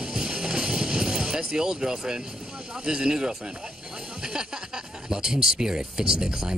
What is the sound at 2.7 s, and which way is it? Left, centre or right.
Speech, right.